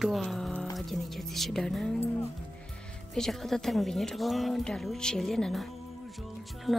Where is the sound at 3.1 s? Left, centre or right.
Centre.